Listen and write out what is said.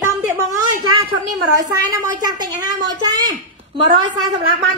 ដុំទៀតបងអើយចាឈុតនេះ140ណាមកចាស់ទិញឲ្យហើយមកចា140ដុល្លារបាន។